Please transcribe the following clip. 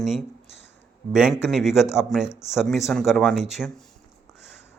બેંકની વિગત આપણે સબમિશન કરવાની છે.